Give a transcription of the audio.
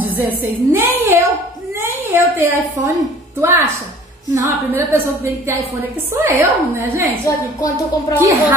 16. Nem eu tenho iPhone. Tu acha? Não, a primeira pessoa que tem que ter iPhone aqui sou eu, né, gente? Só que quando tu comprar Que